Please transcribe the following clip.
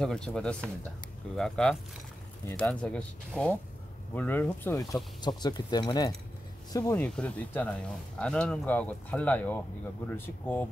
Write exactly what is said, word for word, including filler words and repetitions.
석을 집어넣습니다. 그리고 아까 이 난석을 씻고 물을 흡수 적, 적셨기 때문에 수분이 그래도 있잖아요. 안 하는 거하고 달라요. 이거 물을 씻고.